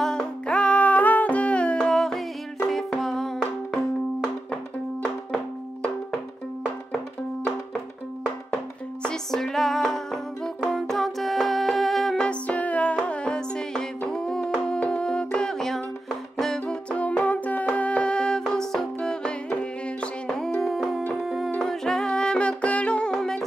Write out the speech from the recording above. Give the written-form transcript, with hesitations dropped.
Car dehors il fait froid. Si cela vous contente, monsieur, asseyez-vous, que rien ne vous tourmente, vous souperez chez nous. J'aime que l'on m'excuse.